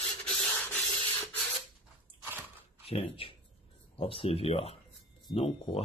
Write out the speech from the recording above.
Gente, ó pra você ver, ó. Não corta.